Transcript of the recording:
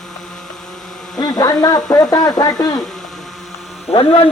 की ज्यांना पोटासाठी वनवन.